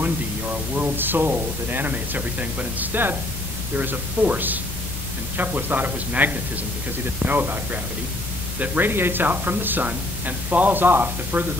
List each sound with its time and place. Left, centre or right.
0.0 s speech: right